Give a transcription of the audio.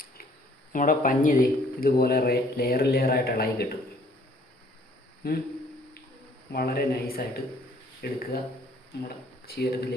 നമ്മുടെ പഞ്ഞിത് ഇതുപോലെ ലെയർ ലെയറായിട്ട് ഇളകി കിട്ടും. വളരെ നൈസായിട്ട് എടുക്കുക. നമ്മുടെ ചീരത്തിലേക്ക്.